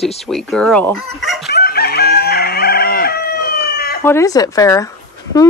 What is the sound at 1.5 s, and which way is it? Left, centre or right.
Chicken, left.